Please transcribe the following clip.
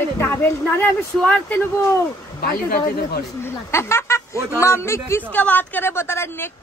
টাবেল না রে, আমি শোয়ারতে নেবো। मम्मी किसका बात करे बता रहा नेक।